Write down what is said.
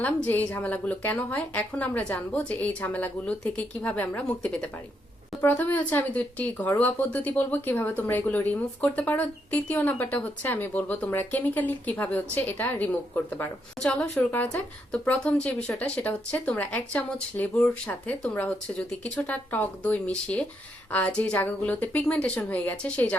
যে এই ঝামেলাগুলো কেন হয়, এখন আমরা জানবো যে এই ঝামেলাগুলো থেকে কিভাবে আমরা মুক্তি পেতে পারি। প্রথমে হচ্ছে আমি দুটি ঘরোয়া পদ্ধতি বলবো কিভাবে তোমরা এগুলো রিমুভ করতে পারো। তৃতীয় নাম্বারটা হচ্ছে আমি বলবো তোমরা কেমিক্যালি কিভাবে হচ্ছে এটা রিমুভ করতে পারো। চলো শুরু করা যাক। তো প্রথম যে বিষয়টা সেটা হচ্ছে তোমরা এক চামচ লেবুর সাথে তোমরা হচ্ছে যদি কিছুটা টক দই মিশিয়ে যে জায়গাগুলোতে পিগমেন্টেশন হয়ে গেছে সেই